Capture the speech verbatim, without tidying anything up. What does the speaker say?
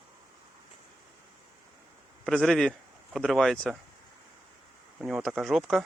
При зриві одривається у нього така жопка.